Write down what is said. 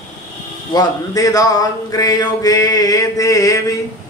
വന്ദിതാംഘ്രിയുഗേ ദേവി.